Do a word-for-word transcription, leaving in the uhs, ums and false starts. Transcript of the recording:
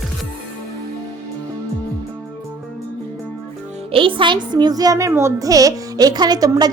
এই সায়েন্স মিউজিয়ামের মধ্যে এখানে তোমরা।